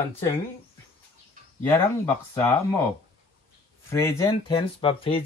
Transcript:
An·ching iarang baksa mo present tense ba present.